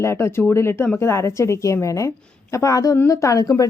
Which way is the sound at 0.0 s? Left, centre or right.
Left.